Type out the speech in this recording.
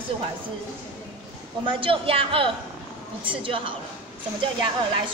是我还是，我们就压二一次就好了。什么叫压二？来。